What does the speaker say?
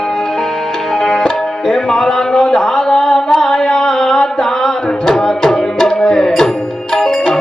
એ મારા નો ધારા નાયા તાર ઠાકર.